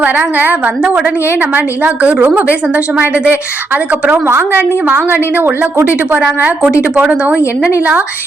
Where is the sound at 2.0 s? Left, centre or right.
Right.